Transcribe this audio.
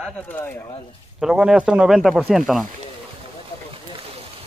Todavía, vale. Pero bueno, ya está un 90%, ¿no? Sí, 90%.